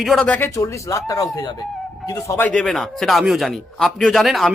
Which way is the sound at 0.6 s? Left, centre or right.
Left.